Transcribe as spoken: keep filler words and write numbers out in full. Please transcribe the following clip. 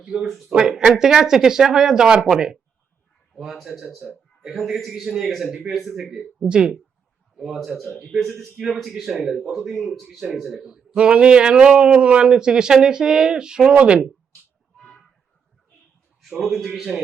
কিভাবে সুস্থ হলেন? এর থেকে চিকিৎসা হয়ে যাওয়ার পরে। ও আচ্ছা আচ্ছা আচ্ছা, এখান থেকে চিকিৎসা নিয়ে গেছেন ডিপিআরসি থেকে? জি। ও আচ্ছা আচ্ছা, ডিপিআরসি তে কিভাবে চিকিৎসা নিলেন? কতদিন চিকিৎসা নিয়েছেন এখান থেকে? মানে এন মানে চিকিৎসা নিয়েছি ষোলো দিন। ষোলো দিন চিকিৎসা।